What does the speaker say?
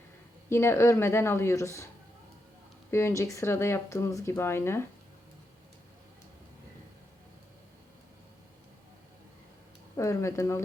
Yine örmeden alıyoruz. Bir önceki sırada yaptığımız gibi aynı. Örmeden alıyoruz.